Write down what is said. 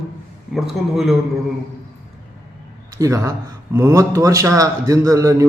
ಮಡ್ಸ್ಕೊಂಡು ಹೋಗ್ಲಿ ಅವ್ರು, ನೋಡೋಣ. ಈಗ 30 ವರ್ಷದಿಂದಲೇ ನೀವು.